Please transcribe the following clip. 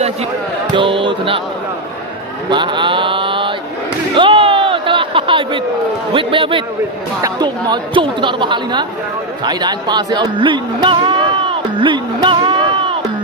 ចូលថ្នាក់បាទហើយអូទៅហើយវិតវិតបេវិតចាក់ទុំមកចូលថ្នាក់របស់ហាលីណាឆៃដានប៉ាសេអូលីណាលីណា។